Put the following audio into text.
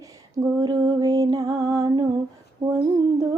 ಗುರುವೆ ನಾನು ಒಂದು.